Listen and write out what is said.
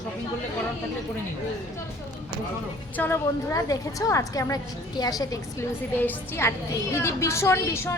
Shopping করলে করার থাকলে করে নিও। চলো বন্ধুরা, দেখেছো আজকে আমরা কেয়া শেঠ এক্সক্লুসিভে এসেছি। আর দিদি ভীষণ ভীষণ।